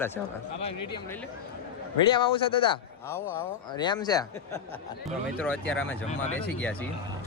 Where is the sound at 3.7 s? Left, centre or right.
Centre.